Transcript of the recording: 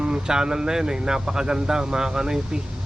channel na yun eh. Napakaganda mga kanoypi.